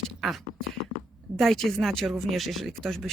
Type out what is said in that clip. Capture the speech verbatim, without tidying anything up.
A dajcie znać również, jeżeli ktoś by